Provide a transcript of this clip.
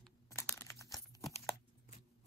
(no speech)